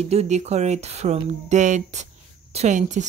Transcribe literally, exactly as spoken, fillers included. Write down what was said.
We do decorate from date twenty.